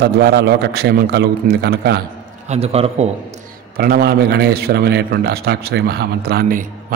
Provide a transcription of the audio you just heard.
తద్వారా లోకక్షేమం కలుగుతుంది కనుక అందుకొరకు ప్రణమామి గణేశ్వరం అనేటువంటి అష్టాక్షరి మహామంత్రాన్ని.